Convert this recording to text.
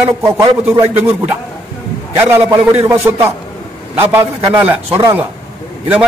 குழப்பத்தை உருவாக்கி பெங்களூர் போயிட்டான். கேரளால பல கோடி ரூபாய் சொத்தான், நான் பார்க்கல கண்ணால சொல்றாங்க. இந்த மாதிரி.